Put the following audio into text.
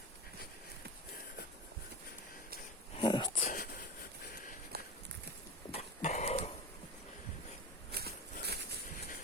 Evet.